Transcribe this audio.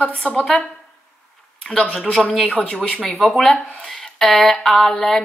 W sobotę. Dobrze, dużo mniej chodziłyśmy i w ogóle, ale